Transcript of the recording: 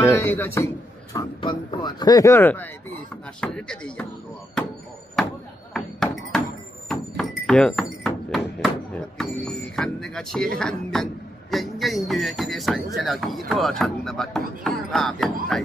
带着情，闯关过这外地那世界的银锣鼓。行。你看那个前面隐隐约约的闪现了一座城，那么那边在。